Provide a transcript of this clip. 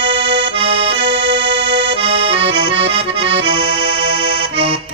(no speech)